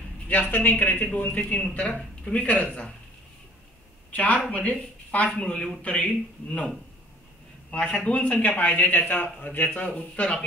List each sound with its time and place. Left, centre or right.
0.3 s a woman's voice: left
1.4 s speech: centre
1.7 s a woman's voice: left
4.1 s speech: left
7.7 s speech: left